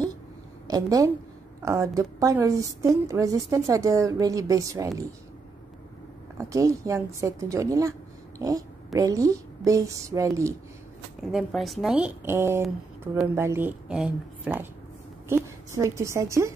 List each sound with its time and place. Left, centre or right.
0.7 s a woman's voice: centre
6.3 s a woman's voice: centre
11.3 s a woman's voice: centre